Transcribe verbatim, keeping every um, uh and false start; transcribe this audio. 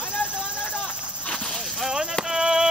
はい、ワンアウト。